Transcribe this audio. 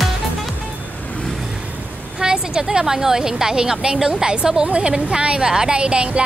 Hi, xin chào tất cả mọi người. Hiện tại thì Ngọc đang đứng tại số 4 Nguyễn Thị Minh Khai và ở đây đang là